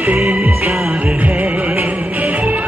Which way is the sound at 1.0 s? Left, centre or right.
Right.